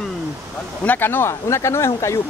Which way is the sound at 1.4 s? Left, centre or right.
Left.